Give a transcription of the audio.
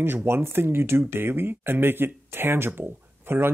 One thing you do daily and make it tangible. Put it on